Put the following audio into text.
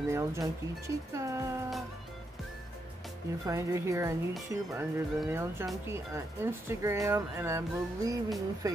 Nail Junkie Chica. You can find her here on YouTube under The Nail Junkie, on Instagram, and I'm believing